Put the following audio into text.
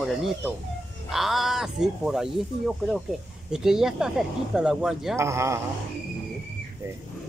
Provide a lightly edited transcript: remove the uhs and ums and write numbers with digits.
Morenito. Ah, sí, por allí sí yo creo que... Es que ya está cerquita la UAS ya. Ajá. Sí.